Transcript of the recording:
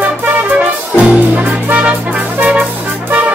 (no speech)